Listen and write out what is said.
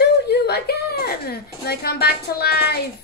Shoot you again! And I come back to life.